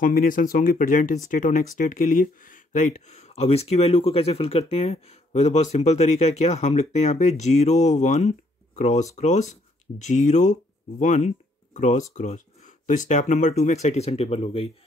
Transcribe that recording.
Combination होंगे present state और next state के लिए, राइट। अब इसकी वैल्यू को कैसे फिल करते हैं, वो तो बहुत सिंपल तरीका है। क्या हम लिखते हैं यहाँ पे 0 1 cross cross 0 1 cross cross. तो step number 2 में एक्साइटेशन टेबल हो गई।